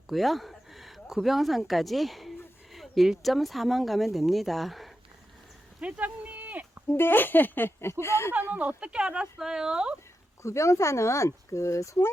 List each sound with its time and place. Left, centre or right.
0.1 s speech: centre
5.8 s a sound: right
6.9 s speech: left
8.3 s speech: right
10.4 s speech: left